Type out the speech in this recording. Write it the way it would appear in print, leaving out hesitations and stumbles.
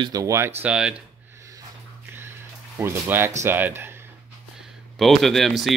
The white side or the black side. Both of them seem